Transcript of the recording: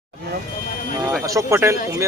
Ashok Patel, Umiya.